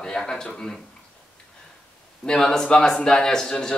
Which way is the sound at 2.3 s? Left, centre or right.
Centre.